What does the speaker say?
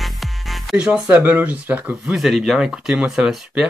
Les gens, c'est Abalo, j'espère que vous allez bien. Écoutez, moi ça va super.